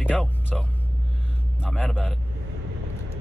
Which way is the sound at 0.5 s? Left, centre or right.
Centre.